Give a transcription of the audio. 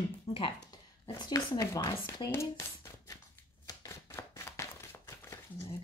Okay, let's do some advice, please.